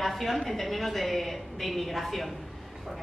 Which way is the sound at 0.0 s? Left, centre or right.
Centre.